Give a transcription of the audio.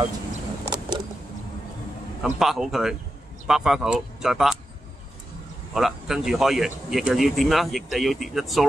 紙。咁包好佢，包翻好，再包。好啦，跟住開翼，翼又要點啦？翼就要跌一掃。